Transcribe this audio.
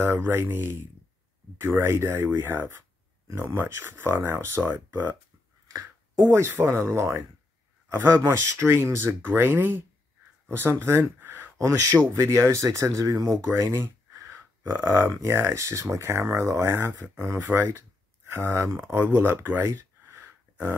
Rainy, grey day we have. Not much fun outside, but always fun online. I've heard my streams are grainy or something. On the short videos, they tend to be more grainy. But yeah, it's just my camera that I have, I'm afraid. I will upgrade.